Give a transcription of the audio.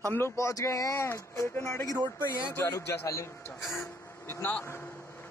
हम लोग पहुंच गए हैं ग्रेटर नोएडा की रोड पे ही हैं। रुक जा साले, रुक जा। इतना।